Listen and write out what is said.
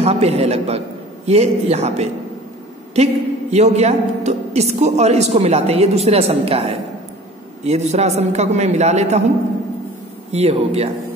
यहाँ पे है लगभग, ये यहाँ पे, ठीक, ये हो गया। तो इसको और इसको मिलाते हैं, ये दूसरा असमिका है, ये दूसरा असमिका को मैं मिला लेता हूँ, ये हो गया।